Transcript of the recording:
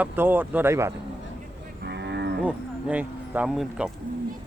ครับ โตใดบาท โอ้ ไง 39,000